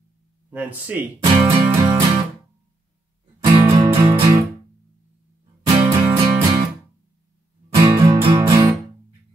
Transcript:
And then C.